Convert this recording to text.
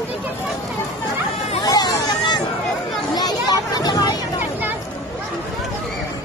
Il a été un peu déraillé.